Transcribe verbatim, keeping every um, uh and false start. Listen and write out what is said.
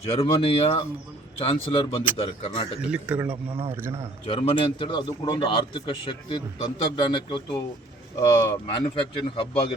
ಜರ್ಮನಿಯ ಚಾನ್ಸಲರ್ ಬಂದಿದ್ದಾರೆ ಕರ್ನಾಟಕ. ಎಲ್ಲಿಗೆ ತಗೊಳ್ಳಪ್ಪ ನಾನು ಅರ್ಜುನ? ಜರ್ಮನಿ ಅಂತೇಳಿದ್ರೆ ಅದು ಕೂಡ ಒಂದು ಆರ್ಥಿಕ ಶಕ್ತಿ, ತಂತ್ರಜ್ಞಾನಕ್ಕೆ ಇವತ್ತು ಮ್ಯಾನುಫ್ಯಾಕ್ಚರಿಂಗ್ ಹಬ್.